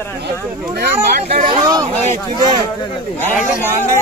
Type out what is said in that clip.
నేను మాట్లాడాను.